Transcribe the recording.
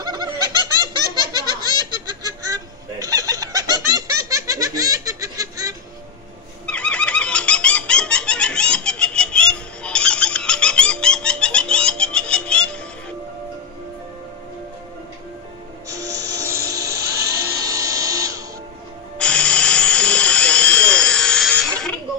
네. Thank you.